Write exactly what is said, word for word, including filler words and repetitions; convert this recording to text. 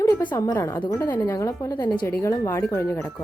ഇവിടെ ഇപ്പോൾ സമ്മറാണ്. അതുകൊണ്ട് തന്നെ ഞങ്ങളെപ്പോലെ തന്നെ ചെടികളും വാടിക്കൊഴിഞ്ഞ് കിടക്കുക.